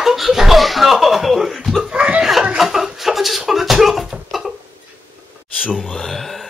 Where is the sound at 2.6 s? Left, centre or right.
Centre.